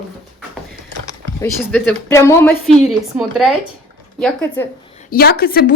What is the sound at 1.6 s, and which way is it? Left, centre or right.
Speech, centre.